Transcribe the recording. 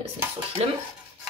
Ist nicht so schlimm.